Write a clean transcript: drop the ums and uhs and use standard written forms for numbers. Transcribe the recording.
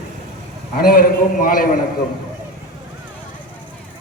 அனைவருக்கும் மாலை வணக்கம்.